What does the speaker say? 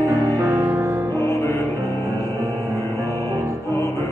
Alleluia.